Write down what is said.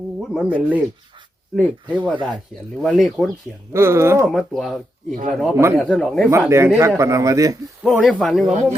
ยมันเป็นเลขเทวดาเขียนหรือว่าเลขคนเขียน เออ มาตัวอีกแล้วเนาะ มัน บัดนี้สนองในฝัน มันแดงคักปานนั้นว่าดิ ว่าในฝันนี่ว่า